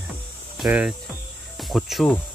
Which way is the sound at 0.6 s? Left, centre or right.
Centre.